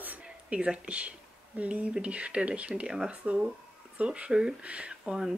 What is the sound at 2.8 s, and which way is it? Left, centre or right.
Speech, centre.